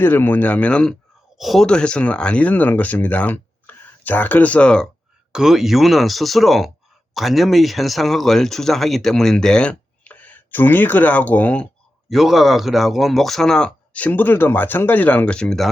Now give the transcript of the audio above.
뭐냐면은 호도해서는 아니 된다는 것입니다. 자, 그래서 그 이유는 스스로 관념의 현상학을 주장하기 때문인데 중이 그러하고 요가가 그러하고 목사나 신부들도 마찬가지라는 것입니다.